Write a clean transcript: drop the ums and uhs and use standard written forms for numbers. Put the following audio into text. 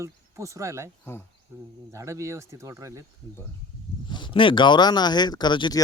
पोसू राहिलाय. झाडं बी व्यवस्थित वाटू राहिलेत. नाही, गावरान आहे कदाचित.